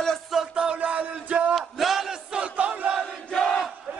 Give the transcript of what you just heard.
للسلطة ولا للجاه، لا للسلطة ولا للجاه.